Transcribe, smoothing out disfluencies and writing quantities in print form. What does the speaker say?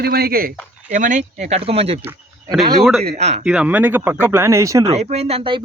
ఇవ్వనీకే ఏమని కట్టుకోమని చెప్పి. అంటే ఇది కూడా ఇది అమ్మనికి పక్క ప్లాన్ వేసిండ్రు. అయిపోయింది, అంత.